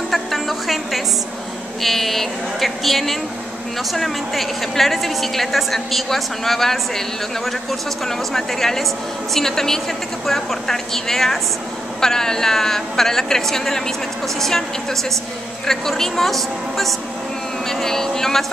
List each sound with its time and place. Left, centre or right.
0.1 s music: centre
1.8 s a woman's voice: centre
8.3 s a woman's voice: centre